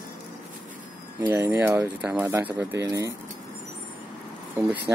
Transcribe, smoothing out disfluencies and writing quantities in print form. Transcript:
Ini ya, ini kalau sudah matang seperti ini. Kumisnya.